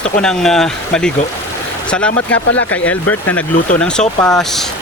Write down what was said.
Gusto ko nang maligo. Salamat nga pala kay Elbert na nagluto ng sopas.